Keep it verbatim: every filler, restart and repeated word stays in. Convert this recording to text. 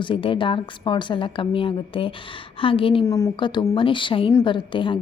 ಇದೆ. Dark spots ಎಲ್ಲ ಕಮ್ಮಿ ಆಗುತ್ತೆ. ಹಾಗೆ ನಿಮ್ಮ ಮುಖ ತುಂಬಾ ಶೈನ್ ಬರುತ್ತೆ. ಹಾಗೆ.